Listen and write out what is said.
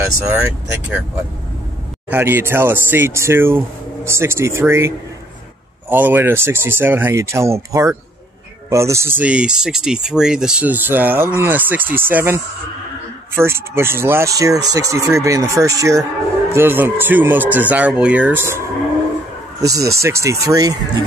Guys, all right, take care. Bye. How do you tell a C2 63 all the way to a 67? How do you tell them apart? Well, this is the 63. This is, other than the 67, first, which is last year, 63 being the first year. Those are the two most desirable years. This is a 63. You